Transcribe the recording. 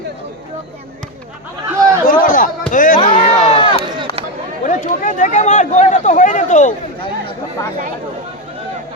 ওরে চোখে দেখে মার, গোলটা তো হয়ে যেত।